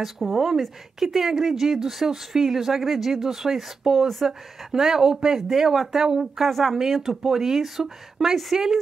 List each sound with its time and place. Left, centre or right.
0.0 s speech: centre
6.4 s speech: centre